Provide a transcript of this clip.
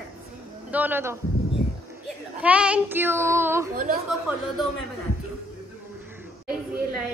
दोनों दो। Thank you. इसको खोलो दो, मैं बनाती हूँ। ये लाए।